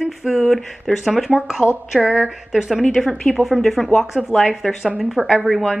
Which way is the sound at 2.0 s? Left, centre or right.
Right.